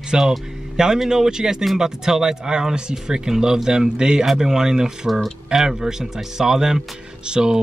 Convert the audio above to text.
So yeah, let me know what you guys think about the taillights. I honestly freaking love them. I've been wanting them forever since I saw them. So.